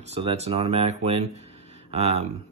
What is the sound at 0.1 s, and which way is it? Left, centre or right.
Speech, right.